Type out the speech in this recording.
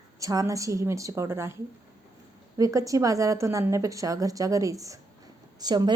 छान अशी ही मिरची पावडर आहे. विकतची बाजारातून आणण्यापेक्षा घरच्या घरीच 100.